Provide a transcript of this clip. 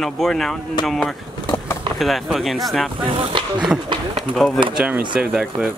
No board now, no more, because I fucking snapped it. But hopefully Jeremy saved that clip.